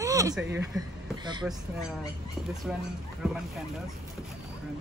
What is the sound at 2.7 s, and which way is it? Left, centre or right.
Speech, centre.